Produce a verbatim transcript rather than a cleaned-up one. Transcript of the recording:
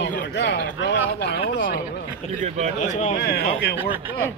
My God, bro. I'm like, hold on. You good, bud? That's what I was Man, I'm getting worked up.